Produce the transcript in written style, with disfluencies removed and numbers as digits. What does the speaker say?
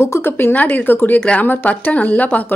புக்குக்கு பின்னாடி இருக்கக்கூடிய கிராமர் பார்ட்டை நல்லா பார்க்கணும்.